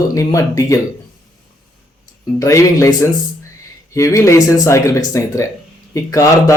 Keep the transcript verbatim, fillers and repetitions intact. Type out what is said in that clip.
ನಿಮ್ಮ D L, driving licence, heavy licence ಆಗಿರ್ಬೇಕು ಸ್ನೇಹಿತರೆ. ಈ ಕಾರ್ದ.